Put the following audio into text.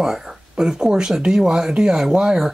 But of course, a DIYer